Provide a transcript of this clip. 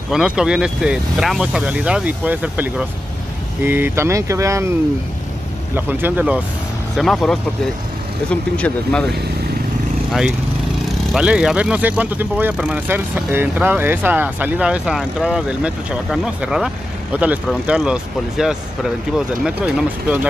Conozco bien este tramo, esta vialidad, y puede ser peligroso. Y también que vean la función de los semáforos, porque es un pinche desmadre ahí, ¿vale? Y a ver, no sé cuánto tiempo voy a permanecer esa salida, esa entrada del metro Chabacano cerrada. Ahorita les pregunté a los policías preventivos del metro y no me supieron dar.